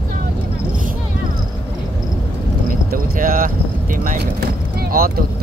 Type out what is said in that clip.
Me tub thiab tij Maib nkawd ob tug.